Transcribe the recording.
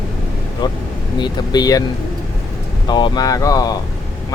รถมีทะเบียน ต่อมาก็